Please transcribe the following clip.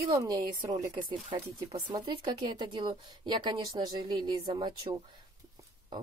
У меня есть ролик, если вы хотите посмотреть, как я это делаю. Я, конечно же, лилии замочу.